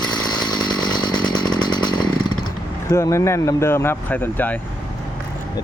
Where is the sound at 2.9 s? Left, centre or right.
Centre.